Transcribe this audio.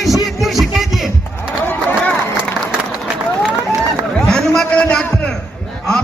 Seat ಸಿಕ್ಕೈತಿ. ಹೆಣ್ಮಕ್ಳ doctor.